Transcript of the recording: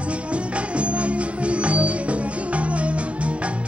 Su carretera y un peligro que te ayude.